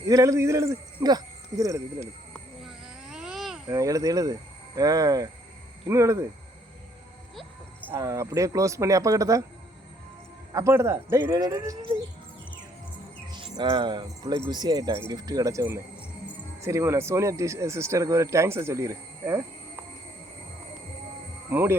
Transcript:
இதில் எழுது, இதில் எழுது, இங்கே இதில் எழுது, இதில் எழுது. ஆ, எழுது எழுது. ஆ, இன்னும் எழுது. ஆ, அப்படியே க்ளோஸ் பண்ணி அப்பா கிட்டதா, அப்பா கிட்டதா. டேய் டேய் டேய், டேய், டேய். ஆ, பிள்ளை குஷி ஆகிட்டான் கிஃப்ட்டு கிடச்ச உடனே. சரி, நான் சோனியா சிஸ்டருக்கு ஒரு தேங்க்ஸை சொல்லிடு. ஆ, மூடி.